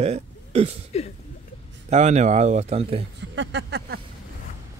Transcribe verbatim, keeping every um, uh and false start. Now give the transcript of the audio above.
Estaba nevado bastante.